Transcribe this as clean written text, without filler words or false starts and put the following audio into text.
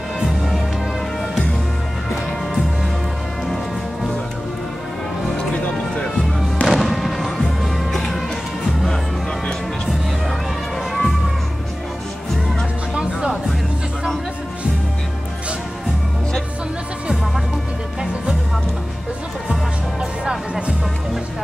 Descansada. É preciso. As outras vão mais compridas, que essas outras vão mais cansadas, essas estão muito.